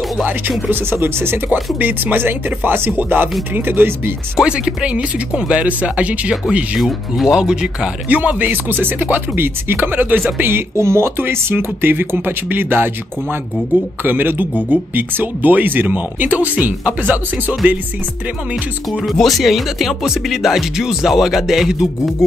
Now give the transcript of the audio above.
Celular tinha um processador de 64 bits, mas a interface rodava em 32 bits. Coisa que para início de conversa a gente já corrigiu logo de cara. E uma vez com 64 bits e câmera 2 API, o Moto E5 teve compatibilidade com a Google Câmera do Google Pixel 2, irmão. Então sim, apesar do sensor dele ser extremamente escuro, você ainda tem a possibilidade de usar o HDR do Google.